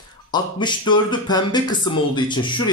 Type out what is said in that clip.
64'ü pembe kısım olduğu için şuraya